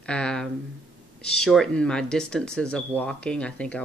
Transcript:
Shorten my distances of walking. I think I